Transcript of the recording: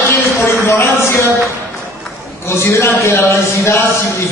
Quienes por ignorancia consideran que la laicidad significa